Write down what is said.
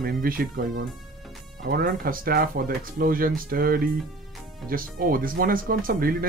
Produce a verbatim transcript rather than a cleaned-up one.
Envy shit going on. I want to run Custap for the explosion, sturdy. Just, oh, this one has got some really nice.